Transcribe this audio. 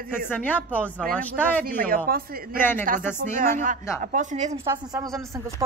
Kad sam ja pozvala, šta je bilo? Pre nego da snimanju, da. A posle ne znam šta sam, samo znam da sam gospod.